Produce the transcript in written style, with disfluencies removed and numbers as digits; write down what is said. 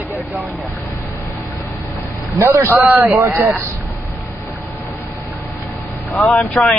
Get it going there. Another suction vortex. I'm trying.